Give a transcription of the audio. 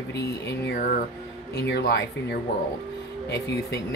In your life, in your world. If you think